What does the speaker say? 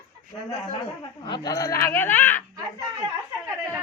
हाताला लागेल हा. असं करायला.